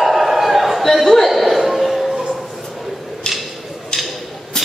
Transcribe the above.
Let's do it.